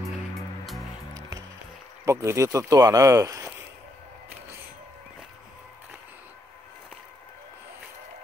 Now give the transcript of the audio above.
Pob kws twb tuaj tuaj na.